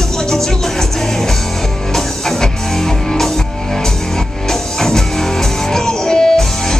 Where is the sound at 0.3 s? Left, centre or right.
Centre.